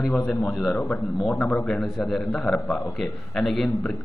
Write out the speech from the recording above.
Was in Mohenjo-daro, but more number of granaries are there in the Harappa. Okay, and again brick.